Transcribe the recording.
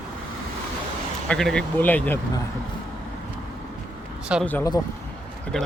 આગળ કંઈક બોલાઈ જાત ના. સારું, ચાલો તો આગળ.